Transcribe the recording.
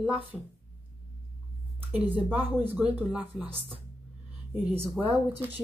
Laughing. It is about who is going to laugh last. It is well with you.